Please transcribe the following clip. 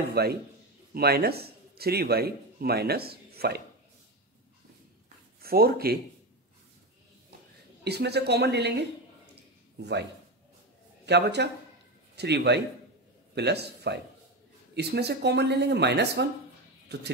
Y minus 3y minus 5। 4k इसमें से common ले लेंगे y, क्या बचा 3y plus 5, इसमें से कॉमन ले लेंगे -1, तो।